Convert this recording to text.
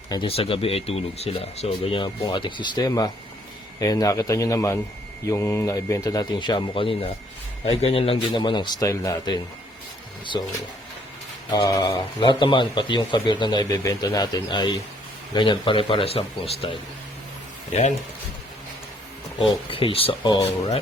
And then sa gabi ay tulog sila. So ganyan po ang ating sistema. And nakita nyo naman yung naibenta natin Shamo kanina ay ganyan lang din naman ang style natin. So lahat naman, pati yung kabir na naibebenta natin ay ganyan, pare-pares lang po ang style. Ayan. Okay, so alright.